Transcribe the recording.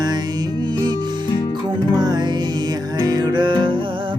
น คงไม่ให้รั